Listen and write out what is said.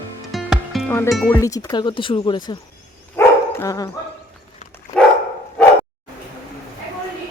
আমাদের গোল্ডি চিৎকার করতে শুরু করেছে। হ্যাঁ।